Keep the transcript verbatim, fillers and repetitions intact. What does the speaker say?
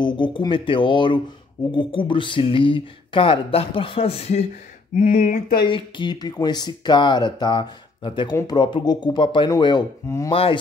Goku Meteoro, o Goku Bruce Lee. Cara, dá pra fazer muita equipe com esse cara, tá? Até com o próprio Goku Papai Noel. Mas